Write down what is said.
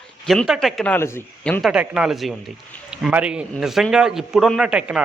ఎంత టెక్నాలజీ ఉంది. మరి నిజంగా ఇప్పుడున్న టెక్నాలజీ.